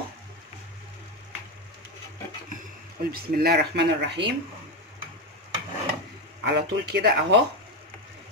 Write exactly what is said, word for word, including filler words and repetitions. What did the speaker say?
قول بسم الله الرحمن الرحيم على طول كده اهو.